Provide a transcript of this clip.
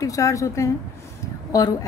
Charge होते हैं और वो।